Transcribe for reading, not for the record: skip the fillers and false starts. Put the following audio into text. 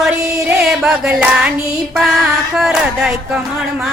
રે બગલાની પાંખ, હૃદય કમળમાં.